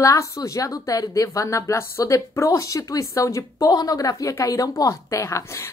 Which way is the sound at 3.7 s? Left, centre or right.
Left.